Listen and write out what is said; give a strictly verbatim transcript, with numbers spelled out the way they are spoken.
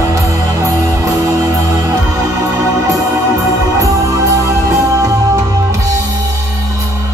(no speech)